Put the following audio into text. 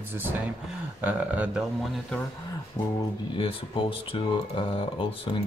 The same Dell monitor. We will be supposed to also.